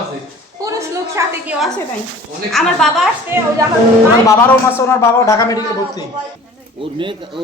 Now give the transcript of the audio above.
পুরুষ লোক সাথে কেউ আসে নাই। আমার বাবা আসছে, ওই যে আমার ওনার বাবারও মাসে, ওনার বাবাও ঢাকা মেডিকেল ভর্তি। ওর মেয়ে।